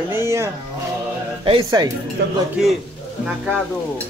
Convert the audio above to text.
É isso aí, estamos aqui na casa do